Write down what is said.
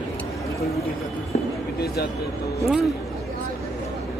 विदेश जाते हैं तो।